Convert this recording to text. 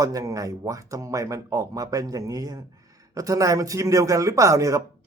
ยังไงวะทำไมมันออกมาเป็นอย่างนี้ฮะแล้วทนายมันทีมเดียวกันหรือเปล่าเนี่ยครับ